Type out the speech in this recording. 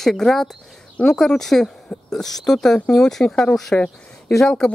Град. Ну, короче, что-то не очень хорошее. И жалко.